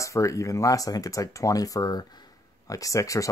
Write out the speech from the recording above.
For even less. I think it's like 20 for like 6 or so.